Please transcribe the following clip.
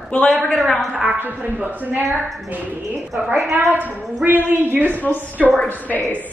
Will I ever get around to actually putting books in there? Maybe. But right now it's really useful storage space.